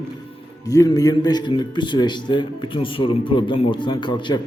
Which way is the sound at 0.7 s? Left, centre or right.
Centre.